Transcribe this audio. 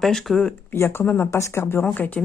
N'empêche qu'il y a quand même un passe carburant qui a été